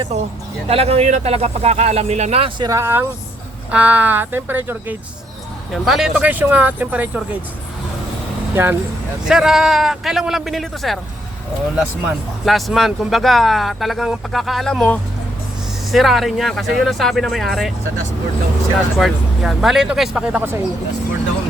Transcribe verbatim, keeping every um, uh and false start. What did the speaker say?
Ito, talagang yun na talaga pagkakaalam nila na sira ang ah, temperature gauge. Yan. Bali ito guys yung ah, temperature gauge. Yan. Sir, ah, kailan mo lang binili ito, sir? Oh, last month. Last month. Kumbaga, talagang pagkakaalam mo, sira rin yan. Kasi yun ang sabi na may-ari. Sa dashboard daw. Dashboard. Yan. Bali ito guys, pakita ko sa inyo. Dashboard daw.